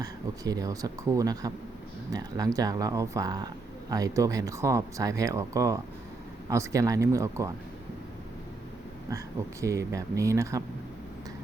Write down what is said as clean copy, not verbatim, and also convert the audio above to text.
โอเค เดี๋ยวสักครู่นะครับเนี่ยหลังจากเราเอาฝาไอตัวแผ่นครอบสายแพรออกก็ เอาสแกนลายนิ้วมือออกก่อน โอเคแบบนี้นะครับ